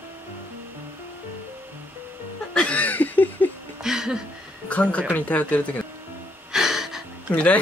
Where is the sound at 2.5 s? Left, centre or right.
Centre.